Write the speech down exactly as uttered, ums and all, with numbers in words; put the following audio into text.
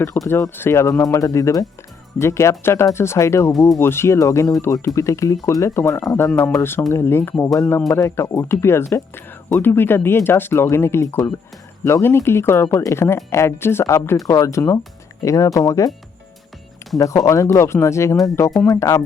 করতে চাও সেই আধার নাম্বারটা দিয়ে দেবে। যে ক্যাপচাটা আছে সাইডে হুবহু বসিয়ে log in with ওটিপিতে click করলে তোমার আধার নাম্বারের সঙ্গে লিঙ্ক মোবাইল নাম্বারে একটা ওটিপি আসবে। ওটিপিটা দিয়ে জাস্ট লগ ইনে ক্লিক করবে। লগ ইনে ক্লিক করার পর এখানে অ্যাড্রেস আপডেট করার জন্য এখানে তোমাকে দেখো অনেকগুলো অপশান আছে। এখানে ডকুমেন্ট।